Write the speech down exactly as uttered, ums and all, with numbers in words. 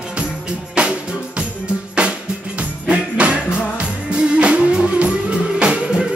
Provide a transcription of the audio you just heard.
Midnight Ride.